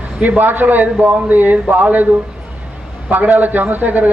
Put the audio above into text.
ఈ భాషలో ఏది బాగుంది, ఏది బాగలేదు, పగడాల చంద్రశేఖర్.